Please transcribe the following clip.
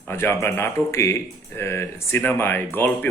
যে আমরা নাটকে, সিনেমায়, গল্পে।